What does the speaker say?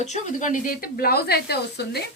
ఇదిగోండి, ఇది అయితే బ్లౌజ్ అయితే వస్తుంది.